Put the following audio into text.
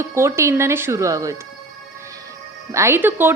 ಕೋಟಿಯಿಂದನೇ ಶುರು ಆಗೋಯ್ತು. 5 ಕೋಟಿ.